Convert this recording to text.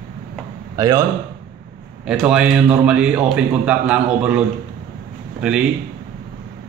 Ayun. Ito ngayon yung normally open contact ng overload relay.